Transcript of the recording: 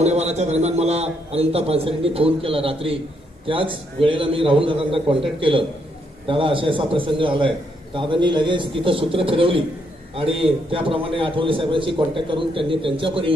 11:45च्या दरम्यान मला अनंता पानसरेंनी फोन केला रात्री. त्याच वेळेला मी राहुल दादांना कॉन्टॅक्ट केलं, दादा असा असा प्रसंग आलाय. दादांनी लगेच तिथं सूत्र फिरवली आणि त्याप्रमाणे आठवले साहेबांशी कॉन्टॅक्ट करून त्यांनी त्यांच्या परीने.